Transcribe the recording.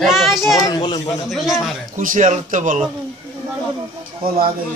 বলেন বলেন বলেন। খুশি আলোতে বলো। বলো আগে।